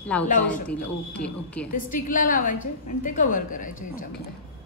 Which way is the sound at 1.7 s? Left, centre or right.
Left.